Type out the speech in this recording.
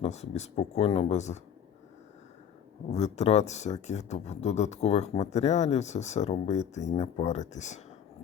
Собі спокійно, без витрат всяких додаткових матеріалів це все робити і не паритись.